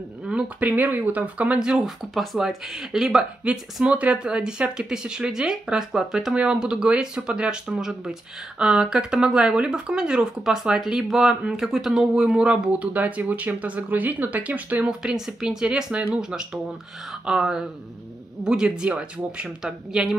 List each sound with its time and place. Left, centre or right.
0.3 s speech: centre
14.9 s speech: centre